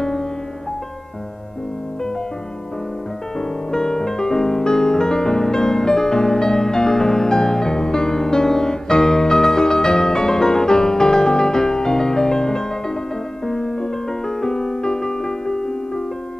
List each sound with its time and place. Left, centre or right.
0.0 s music: centre
3.3 s piano: centre